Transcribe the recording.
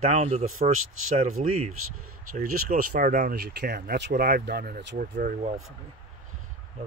Down to the first set of leaves. So you just go as far down as you can. That's what I've done, and it's worked very well for me.